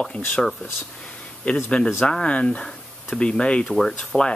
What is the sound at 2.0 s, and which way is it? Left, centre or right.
Speech, centre.